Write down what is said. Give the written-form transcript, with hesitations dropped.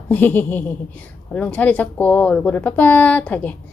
얼른 자리 잡고 얼굴을 빳빳하게.